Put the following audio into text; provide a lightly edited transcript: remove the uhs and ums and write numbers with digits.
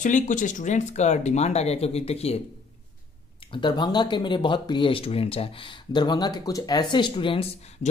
Actually कुछ students का demand आ गया, क्योंकि देखिए दरभंगा के मेरे बहुत प्रिय स्टूडेंट्स हैं। दरभंगा के कुछ ऐसे स्टूडेंट्स जो